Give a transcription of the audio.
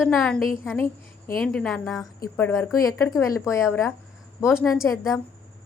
అండి అని. ఏంటి నాన్న ఇప్పటి వరకు ఎక్కడికి వెళ్ళిపోయావురా, భోజనం చేద్దాం.